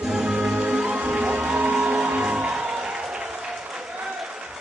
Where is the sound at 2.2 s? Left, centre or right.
Centre.